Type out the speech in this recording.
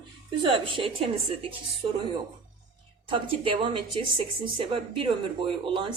Güzel bir şey temizledik. Hiç sorun yok. Tabii ki devam edeceğiz. 8. seviye bir ömür boyu olan.